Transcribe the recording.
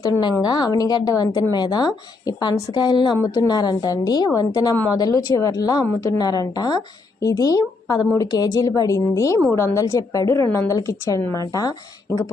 తుండగా అవనిగడ్డ వంతెన మీద ఈ పనసకాయలను అమ్ముతున్నారంటండి. వంతెన మొదలు చివర్లో అమ్ముతున్నారంట. ఇది 13 కేజీలు పడింది. 300 చెప్పాడు, 200కి ఇచ్చాడనమాట. ఇంకా.